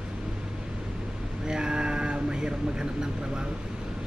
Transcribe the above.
Kaya mahirap maghanap ng trabaho.